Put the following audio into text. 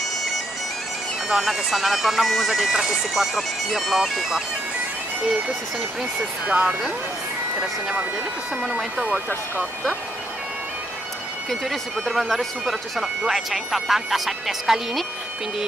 La donna che suona la cornamusa dietro a questi quattro pirlotti qua. E questi sono i Princess Garden, che adesso andiamo a vedere. Questo è il monumento a Walter Scott, che in teoria si potrebbe andare su, però ci sono 287 scalini, quindi.